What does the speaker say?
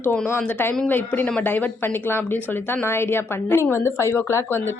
தோணும். அந்த டைமிங்கில் இப்படி நம்ம டைவர்ட் பண்ணிக்கலாம் அப்படின்னு சொல்லி தான் நான் ஐடியா பண்ணேன். நீங்கள் வந்து 5 o'clock வந்துட்டு.